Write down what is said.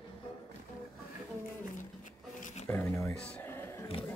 Very nice.